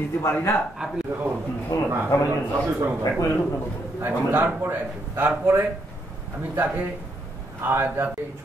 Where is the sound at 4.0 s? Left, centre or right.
Right.